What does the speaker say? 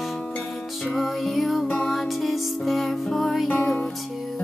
The joy you want is there for you to.